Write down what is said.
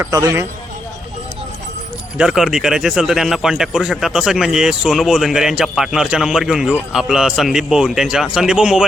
शकता तुम्ही. जर खरेदी करायची असेल तर त्यांना कॉन्टॅक्ट करू शकता. तसंच म्हणजे सोनू भाऊ धनगर यांच्या पार्टनरचा नंबर घेऊन घेऊ आपला संदीप भाऊ त्यांच्या. संदीप भाऊ, मोबाईल.